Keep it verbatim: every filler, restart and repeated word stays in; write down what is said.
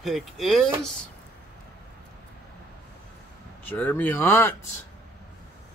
Pick is Jeremy Hunt.